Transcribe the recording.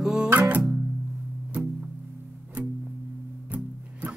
Ooh.